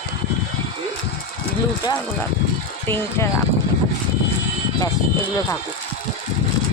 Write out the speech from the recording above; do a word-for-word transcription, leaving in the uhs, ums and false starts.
ব্লুটা, পিঙ্কটা রাখো, ব্যাস এগুলো থাকুক।